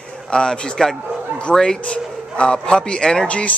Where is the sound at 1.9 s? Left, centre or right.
Left.